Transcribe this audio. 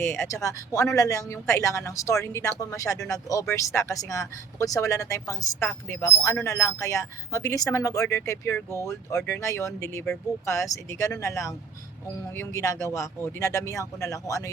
At saka kung ano lang yung kailangan ng store. Hindi na ako masyado nag-overstock kasi nga bukod sa wala na tayong pang stock, 'di ba? Kung ano na lang, kaya mabilis naman mag-order kay Puregold, order ngayon, deliver bukas, edi gano'n na lang kung yung ginagawa ko. Dinadamihan ko na lang kung ano.